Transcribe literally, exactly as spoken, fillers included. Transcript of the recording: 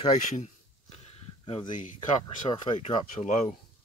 Of the copper sulfate dropped so low.